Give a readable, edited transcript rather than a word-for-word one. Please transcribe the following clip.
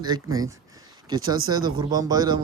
Ekmeğin. Geçen sene de Kurban Bayramı.